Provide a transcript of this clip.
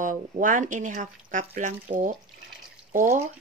1 1/2 cup lang po. O